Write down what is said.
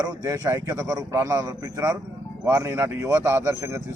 దేశ ఐక్యత కొరకు ప్రాణాలు అర్పించినారు. వారిని ఈనాటి యువత ఆదర్శంగా.